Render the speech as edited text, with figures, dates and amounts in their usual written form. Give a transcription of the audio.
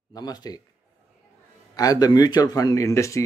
Namaste. As the mutual fund industry